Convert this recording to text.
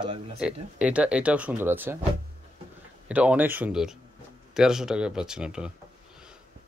এটাও সুন্দর আছে, এটা অনেক সুন্দর, 1300 টাকা পাচ্ছেন আপনারা।